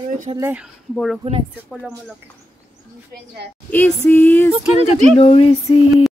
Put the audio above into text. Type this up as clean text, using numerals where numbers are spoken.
আৰু এইফালে বৰষুণ আহিছে কলমলকে। ইচ ইচ, কেনেকে ধুলো উৰিছে।